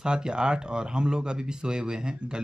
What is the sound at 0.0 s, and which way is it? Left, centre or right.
Speech, right.